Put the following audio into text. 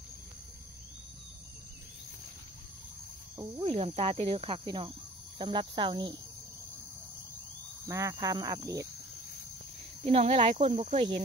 โอ้ย เหลื่อมตาแต่เด้อคักพี่น้อง สำหรับเช้านี้ มาพามาอัปเดต พี่น้องหลายๆ คนบ่เคยเห็น